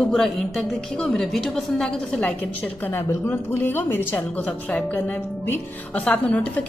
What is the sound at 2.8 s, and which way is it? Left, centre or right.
A woman's voice, left.